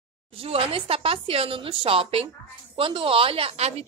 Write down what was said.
Joana está passeando no shopping quando olha a